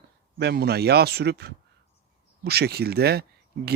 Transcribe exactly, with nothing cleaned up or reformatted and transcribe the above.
Ben buna yağ sürüp bu şekilde.